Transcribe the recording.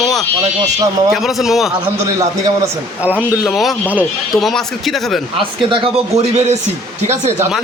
মামা। ওয়ালাইকুম আসসালাম মামা। কেমন আছেন মামা? আলহামদুলিল্লাহ, আপনি কেমন আছেন? আলহামদুলিল্লাহ মামা, ভালো। তো মামা, আজকে কি দেখাবেন? আজকে দেখাবো গরিবের এসি, ঠিক আছে? মানে?